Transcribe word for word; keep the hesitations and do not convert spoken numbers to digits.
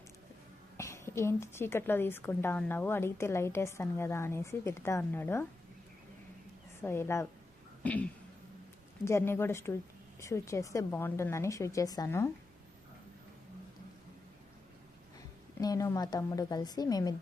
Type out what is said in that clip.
ఏంటి చీకట్లో తీసుకుంటా ఉన్నావు, అడిగితే లైట్ వేస్తాను కదా అనేసి తిడతా ఉన్నాడు. సో ఇలా జర్నీ కూడా షూట్ షూట్ చేస్తే బాగుంటుందని షూట్ చేశాను. నేను మా తమ్ముడు కలిసి మేము.